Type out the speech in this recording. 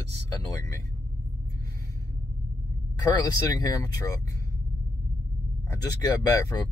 It's annoying me. Currently sitting here in my truck. I just got back from a